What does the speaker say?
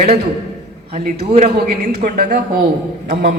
ಎಳೆದು ಅಲ್ಲಿ ದೂರ ಹೋಗಿ ನಿಂತ್ಕೊಂಡಾಗ, ಹೋ, ನಮ್ಮ.